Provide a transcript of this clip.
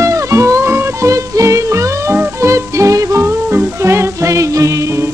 ဖို့ချစ်ကြည်နူးပြပြေဖို့ဆွဲစိတ်။